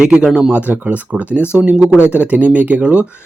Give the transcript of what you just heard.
ಮೇಕೆಗಳನ್ನ ಮಾತ್ರ ಕಳಿಸ್ಕೊಡ್ತೀನಿ. ಸೊ ನಿಮಗೂ ಕೂಡ ಈ ಥರ ತೆನೆ ಮೇಕೆಗಳು.